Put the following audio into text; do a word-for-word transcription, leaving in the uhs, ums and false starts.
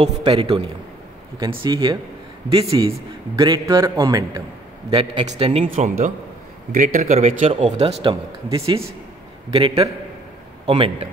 Of peritoneum. You can see here, this is greater omentum that extending from the greater curvature of the stomach. This is greater omentum.